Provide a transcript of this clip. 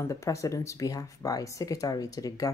On the president's behalf by Secretary to the